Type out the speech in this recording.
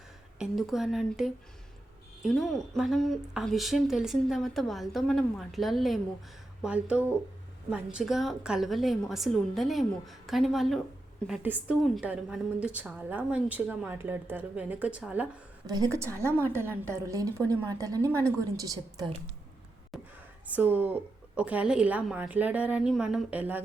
ఎందుకు అని అంటే, మనం ఆ విషయం తెలిసిన తర్వాత వాళ్ళతో మనం మాట్లాడలేము, వాళ్ళతో మంచిగా కలవలేము, అసలు ఉండలేము. కానీ వాళ్ళు నటిస్తూ ఉంటారు, మన ముందు చాలా మంచిగా మాట్లాడతారు, వెనుక చాలా మాటలు అంటారు, లేనిపోని మాటలన్నీ మన గురించి చెప్తారు. సో ఒకవేళ ఇలా మాట్లాడారని మనం ఎలా